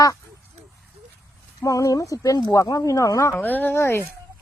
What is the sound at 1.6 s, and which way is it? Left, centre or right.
Speech, left.